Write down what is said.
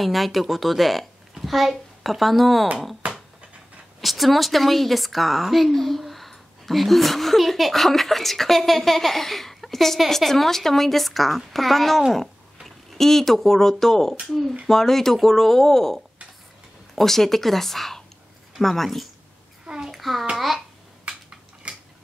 いないってことで、はい。パパの質問してもいいですか？何？カメラ近い。質問してもいいですか？パパのいいところと悪いところを教えてください。ママに。はい。はい。